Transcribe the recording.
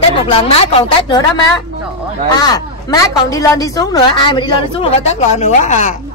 Test một lần má còn test nữa đó má. À, má còn đi lên đi xuống nữa, ai mà đi lên đi xuống là phải test lại nữa à.